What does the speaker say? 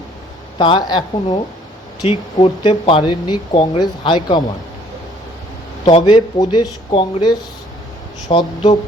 তা এখনও ঠিক করতে পারেননি কংগ্রেস হাইকমান্ড। তবে প্রদেশ কংগ্রেস সদ্য।